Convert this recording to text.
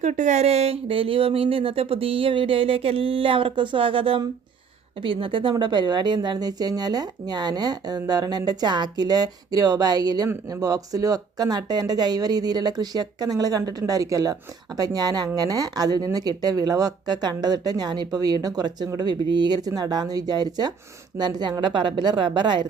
കൂട്ടുകാരെ, ഡെയിലി ഹോമിന്റെ ഇന്നത്തെ പുതിയ വീഡിയോയിലേക്ക് എല്ലാവർക്കും സ്വാഗതം. അപ്പോൾ ഇന്നത്തെ നമ്മുടെ പരിപാടി എന്താണെന്ന് വെച്ച് കഴിഞ്ഞാൽ, ഞാൻ എന്താ പറയുക, എന്റെ ചാക്കിൽ ഗ്രോ ബാഗിലും ബോക്സിലും ഒക്കെ നട്ട് എന്റെ ജൈവ രീതിയിലുള്ള കൃഷിയൊക്കെ നിങ്ങൾ കണ്ടിട്ടുണ്ടായിരിക്കുമല്ലോ. അപ്പം ഞാൻ അങ്ങനെ അതിൽ നിന്ന് കിട്ടിയ വിളവൊക്കെ കണ്ടതിട്ട് ഞാനിപ്പോൾ വീണ്ടും കുറച്ചും കൂടി വിപുലീകരിച്ച് നടാമെന്ന് വിചാരിച്ച്, എന്നിട്ട് ഞങ്ങളുടെ പറമ്പിൽ റബ്ബറായിരുന്നു.